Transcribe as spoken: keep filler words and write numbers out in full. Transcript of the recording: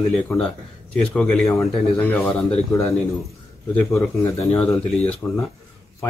లేకుండా చేసుకోగలిగామంటే నిజంగా వారందరికీ కూడా నేను హృదయపూర్వకంగా ధన్యవాదాలు తెలియజేసుకుంటున్నా.